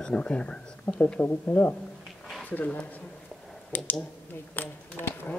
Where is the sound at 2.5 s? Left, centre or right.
Left.